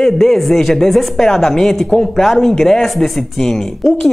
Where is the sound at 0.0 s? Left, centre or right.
Centre.